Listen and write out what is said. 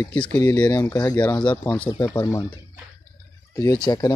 21 के लिए ले रहे हैं उनका है 11,500 रुपये पर मंथ। तो ये चेक करें।